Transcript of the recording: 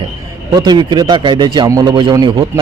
पथविक्रेता कायद्याची अंमलबजावणी होत नाही.